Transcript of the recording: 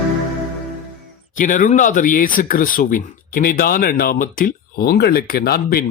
என் அருள்நாதர் இயேசு கிறிஸ்துவின் இனிதான நாமத்தில் உங்களுக்கு அன்பின்.